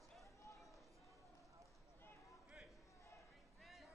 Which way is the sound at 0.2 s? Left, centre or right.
Left.